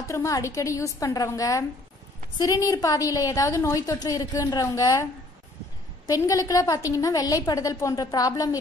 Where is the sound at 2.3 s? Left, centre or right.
Left.